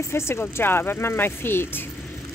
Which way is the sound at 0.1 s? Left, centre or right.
Left.